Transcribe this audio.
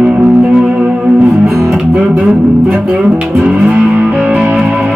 (no speech)